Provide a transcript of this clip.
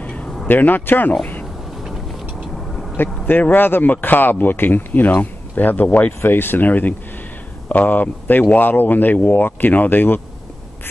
They're nocturnal. They're rather macabre looking, you know. They have the white face and everything. They waddle when they walk, you know. They look